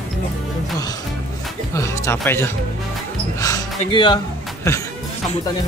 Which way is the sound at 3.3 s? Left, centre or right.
Centre.